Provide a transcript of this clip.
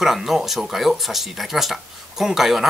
プランの紹介をさせていただきました。今回は